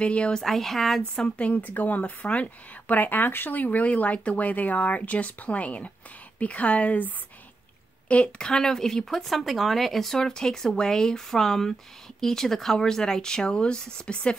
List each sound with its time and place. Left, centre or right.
0.0 s a woman's voice: left
0.4 s speech: centre
1.1 s a woman's voice: left
8.1 s speech: left